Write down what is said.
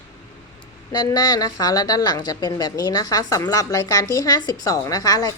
ด้านหน้านะคะ และด้านหลังจะเป็นแบบนี้นะคะสำหรับรายการที่ 52 นะคะราย